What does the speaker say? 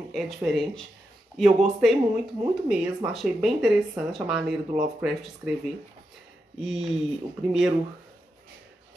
É diferente. E eu gostei muito, muito mesmo. Achei bem interessante a maneira do Lovecraft escrever. E o primeiro